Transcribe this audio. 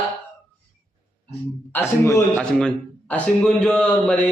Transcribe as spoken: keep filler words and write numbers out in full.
Azimganj. Azimganj. আসিমগঞ্জর মানে।